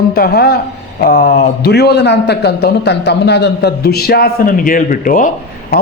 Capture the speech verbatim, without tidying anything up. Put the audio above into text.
ಅಂತಹ ಆ, ದುರ್ಯೋಧನ ಅಂತಕ್ಕಂಥವನು ತನ್ನ ತಮ್ಮನಾದಂಥ ದುಶ್ಯಾಸನನ್ಗೆ ಹೇಳ್ಬಿಟ್ಟು.